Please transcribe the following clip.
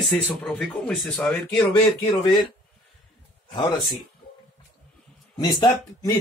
Es eso, profe? ¿Cómo es eso? A ver, quiero ver, quiero ver. Ahora sí. Me